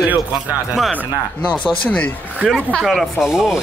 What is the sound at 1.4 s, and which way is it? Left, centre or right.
Speech, left.